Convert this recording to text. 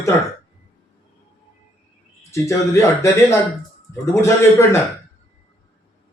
చెప్తున్నాడు. చౌదరి అడ్డని నాకు 2-3 సార్లు చెప్పాడు నాకు.